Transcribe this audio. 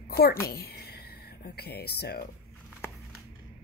Courtney. Okay, so.